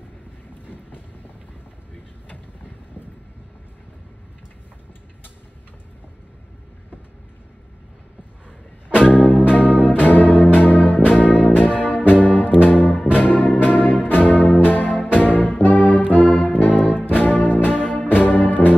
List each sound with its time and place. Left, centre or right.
9.0 s music: left
12.5 s brass instrument: left